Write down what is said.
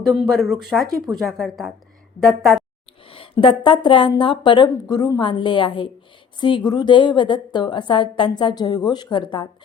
औदुंबर वृक्षाची पूजा करतात. दत्तात्रयांना परमगुरु मानले आहे. श्री गुरुदेव दत्त असा त्यांचा जयघोष करतात.